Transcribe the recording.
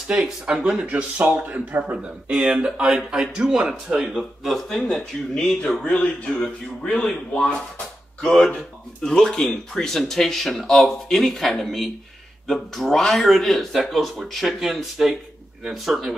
Steaks, I'm going to just salt and pepper them. And I do want to tell you, the thing that you need to really do if you really want good looking presentation of any kind of meat, the drier it is, that goes with chicken, steak, and certainly